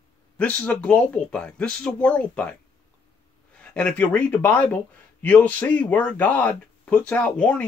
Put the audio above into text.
This is a global thing. This is a world thing. And if you read the Bible, you'll see where God puts out warnings.